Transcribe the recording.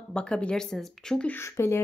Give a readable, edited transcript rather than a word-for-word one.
Bakabilirsiniz. Çünkü şüpheleriniz